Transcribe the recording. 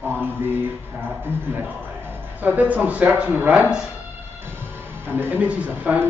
on the internet. So I did some searching around, and the images I found